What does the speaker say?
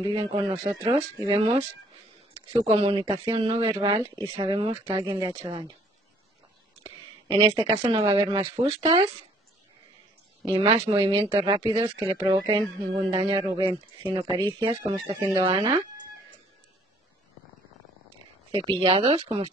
Conviven con nosotros y vemos su comunicación no verbal y sabemos que alguien le ha hecho daño. En este caso no va a haber más fustas ni más movimientos rápidos que le provoquen ningún daño a Rubén, sino caricias como está haciendo Ana, cepillados como está